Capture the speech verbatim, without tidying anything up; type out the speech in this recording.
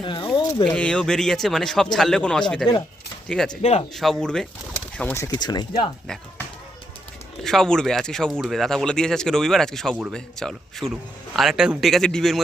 এই ও বেরিয়ে যাচ্ছে, মানে সব ছাড়লে কোনো অসুবিধা নেই, ঠিক আছে, সব উড়বে, সমস্যা কিছু নেই। দেখো সব উড়বে আজকে, সব উড়বে। দাদা বলে দিয়েছে আজকে রবিবার, আজকে সব উড়বে। চলো শুরু। আর একটা উঠে গেছে ডিমের মধ্যে।